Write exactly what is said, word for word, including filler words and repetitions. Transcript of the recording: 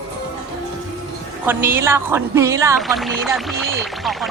คนนี้ล่ะ คนนี้ล่ะ คนนี้ล่ะพี่ ขอคน